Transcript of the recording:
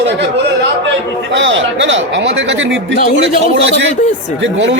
হ্যাঁ, না না, আমাদের কাছে নির্দিষ্ট করে খবর আছে যে গণনা।